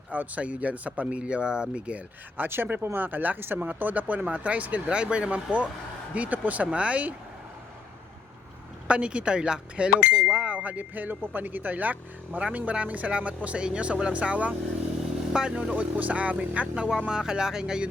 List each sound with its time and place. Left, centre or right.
0.1 s speech: right
2.4 s speech: right
8.9 s speech: right
15.3 s speech: centre
15.7 s speech: right
17.1 s speech: centre